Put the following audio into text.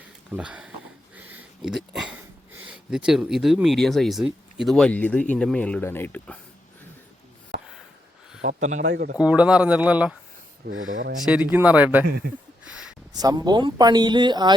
കണ്ട, ഇത് medium size, ഇത് വലുത് ഇതിന്റെ മേളിലിടാനായിട്ട്. 10 എണ്ണം കൂടെ ആയിക്കോട്ടെ. കൂടെ നിറഞ്ഞിട്ടില്ലല്ലോ, ശരിക്കും നിറയട്ടെ. സംഭവം പണിയിൽ ആ.